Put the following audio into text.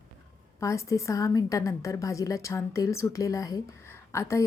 5 ते 6 मिनिटांनंतर भाजीला छान तेल सुटलेलं आहे. आता.